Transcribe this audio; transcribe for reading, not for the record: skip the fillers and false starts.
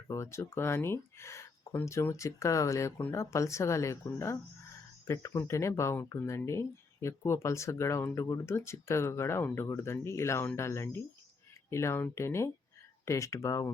పెట్టుకోవచ్చు. కానీ కొంచెం చిక్కగా లేకుండా పల్చగా లేకుండా పెట్టుకుంటేనే బాగుంటుందండి. ఎక్కువ పల్చగా కూడా ఉండకూడదు, చిక్కగా కూడా ఉండకూడదండి. ఇలా ఉండాలండి. ఇలా ఉంటేనే టేస్ట్ బాగుంటుంది.